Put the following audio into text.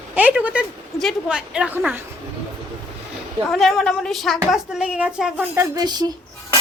এইটুকুতে যেটুকু হয়, রাখো না। আমাদের মোটামুটি শাক বাছতে লেগে গেছে 1 ঘন্টার বেশি।